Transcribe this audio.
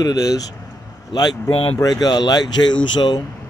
What it is. Like Bron Breakker, I like Jey Uso.